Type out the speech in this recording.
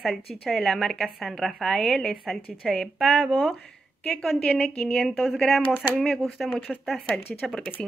Salchicha de la marca San Rafael, es salchicha de pavo que contiene 500 gramos. A mí me gusta mucho esta salchicha porque si